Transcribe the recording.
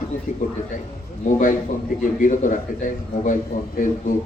মুখী করতে চাই, মোবাইল ফোন থেকে বিরত রাখতে চাই, মোবাইল ফোন, ফেসবুক।